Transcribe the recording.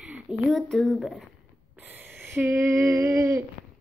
YouTube.